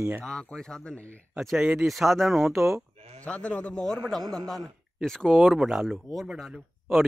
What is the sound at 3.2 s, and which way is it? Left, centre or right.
A man's voice, left.